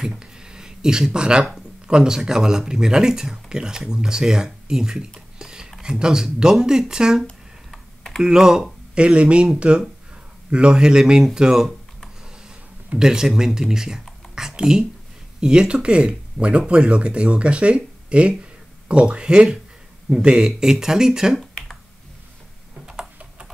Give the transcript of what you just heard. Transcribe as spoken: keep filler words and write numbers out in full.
Fin. Y se para cuando se acaba la primera lista, que la segunda sea infinita. Entonces, ¿dónde están los elementos, los elementos del segmento inicial? Aquí. ¿Y esto qué es? Bueno, pues lo que tengo que hacer es coger de esta lista.